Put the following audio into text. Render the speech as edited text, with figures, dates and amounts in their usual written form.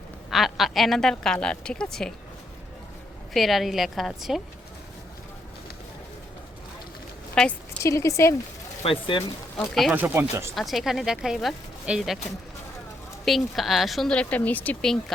আর another colour, ঠিক আছে, ফেরারি লেখা আছে। প্রাইস ছিল কি same? Price same. ওকে। 1850। আচ্ছা, এখানে দেখাই এবার। এই যে দেখেন, পিঙ্ক, সুন্দর একটা মিষ্টি পিঙ্ক।